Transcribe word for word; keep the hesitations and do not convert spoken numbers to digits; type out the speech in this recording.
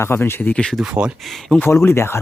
তাকাবেন সেদিকে শুধু ফল এবং ফলগুলি দেখার।